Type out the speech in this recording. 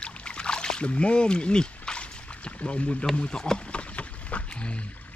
ល្មមនេះចាក់ដងមួយដងមួយទៅអស់ហើយ។